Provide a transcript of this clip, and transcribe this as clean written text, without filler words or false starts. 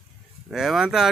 మేమంతా.